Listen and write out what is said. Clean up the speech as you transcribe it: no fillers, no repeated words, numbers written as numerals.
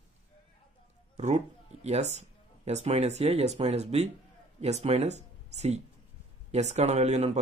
Root s, s minus a, s minus b, s minus c. எஸ்க்கான value என்னன்னு.